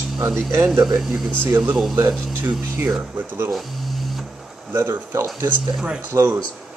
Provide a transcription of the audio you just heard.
On the end of it, you can see a little lead tube here with the little leather felt disc that can close.